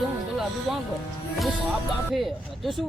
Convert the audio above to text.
મને તો લાગ્યું કોણ પેલું સાપ બાપ હે હતું શું?